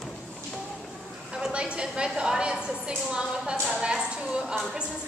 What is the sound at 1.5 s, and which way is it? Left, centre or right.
A woman's voice, centre.